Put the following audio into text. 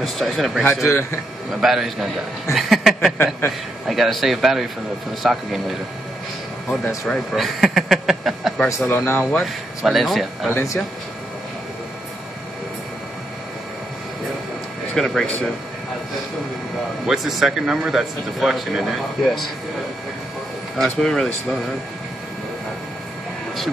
It's gonna break soon. My battery's gonna die. I gotta save battery for the soccer game later. Oh, that's right, bro. Barcelona, what? Valencia. Valencia? It's gonna break soon. What's the second number? That's the deflection, isn't it? Yes. It's moving really slow now.